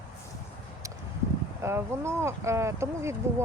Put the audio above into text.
Воно тому відбувається.